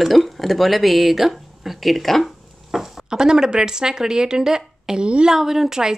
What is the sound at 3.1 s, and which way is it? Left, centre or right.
Speech, centre.